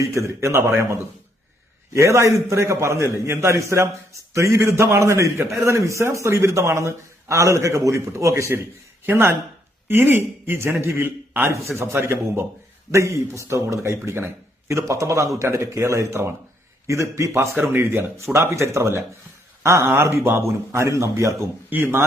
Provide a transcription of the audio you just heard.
സ്ത്രീക്കെതിരെ എന്നാ പറയാൻ വന്നത്. ഏതായാലും ഇത്രയൊക്കെ പറഞ്ഞല്ലേ, ഇനി എന്തായാലും ഇസ്ലാം സ്ത്രീ വിരുദ്ധമാണെന്ന് തന്നെ ഇരിക്കട്ടെ. ഏതായാലും ഇസ്ലാം സ്ത്രീ വിരുദ്ധമാണെന്ന് ആളുകൾക്കൊക്കെ ബോധ്യപ്പെട്ടു. ഓക്കെ, ശരി. എന്നാൽ ഇനി ഈ ജനം ടിവിയിൽ ആരിഫ് ഹുസൈൻ സംസാരിക്കാൻ പോകുമ്പോൾ ഈ പുസ്തകം കൂടെ കൈപ്പിടിക്കണേ. ഇത് 19-ാം നൂറ്റാണ്ടിന്റെ കേരള ചരിത്രമാണ്. ഇത് പി ഭാസ്കരൻ എഴുതിയാണ്, സുഡാപ്പി ചരിത്രമല്ല. ആ RB ബാബുവിനും അനിൽ നമ്പ്യാർക്കും ഈ